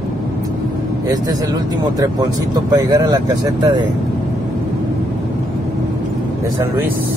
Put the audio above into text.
Este es el último treponcito para llegar a la caseta de San Luis.